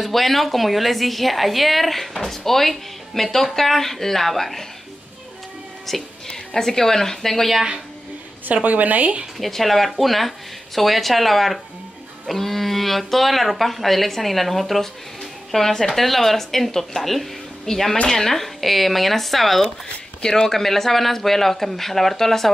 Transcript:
Bueno, como yo les dije ayer, pues hoy me toca lavar. Sí, así que bueno, tengo ya esa ropa que ven ahí. Ya eché a lavar una. So voy a echar a lavar toda la ropa, la de Lexan y la de nosotros. So van a ser 3 lavadoras en total. Y ya mañana, mañana sábado, quiero cambiar las sábanas. Voy a lavar todas las sábanas.